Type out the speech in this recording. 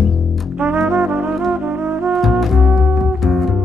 (no speech)